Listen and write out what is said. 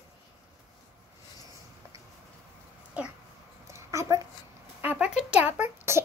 Here. Abracadabra.